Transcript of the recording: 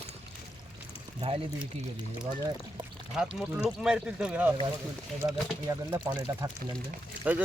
ঢাইলে দিবি কি করি এভাবে? হাত মুঠ লুপ মেরে তুলতে হবে। হ্যাঁ। এভাবে ইয়া করলে পানিটা থাকছে না।